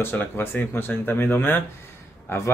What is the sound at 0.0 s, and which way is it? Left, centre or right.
A man's voice, left.